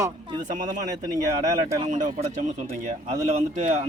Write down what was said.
இது சம்மந்தமாக நேற்று நீங்கள் அடையாள அட்டையெல்லாம் கொண்டு ஒப்படைச்சோம்னு சொல்கிறீங்க. அதில் வந்துட்டு.